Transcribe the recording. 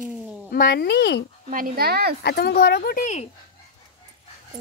ମାନି। ମାନି ଦାସ। ଆଉ ତମ ଘର କୋଉଠି?